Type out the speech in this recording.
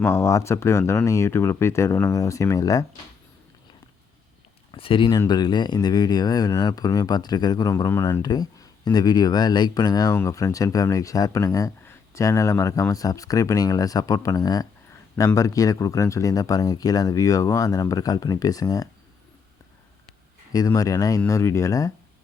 வாட்ஸ்அப்லேயே வந்துடும். நீங்கள் யூடியூப்பில் போய் தேடணுங்கிற அவசியமே இல்லை. சரி நண்பர்களே, இந்த வீடியோவை இவ்வளோ நேரம் பொறுமையாக பார்த்துட்டு இருக்கிறதுக்கு ரொம்ப ரொம்ப நன்றி. இந்த வீடியோவை லைக் பண்ணுங்கள், உங்கள் ஃப்ரெண்ட்ஸ் அண்ட் ஃபேமிலிக்கு ஷேர் பண்ணுங்கள். சேனலை மறக்காமல் சப்ஸ்கிரைப் பண்ணிங்களை சப்போர்ட் பண்ணுங்கள். நம்பர் கீழே கொடுக்குறேன்னு சொல்லியிருந்தால் பாருங்கள், கீழே அந்த வியூ ஆகும், அந்த நம்பருக்கு கால் பண்ணி பேசுங்க. இது மாதிரியான இன்னொரு வீடியோவில்.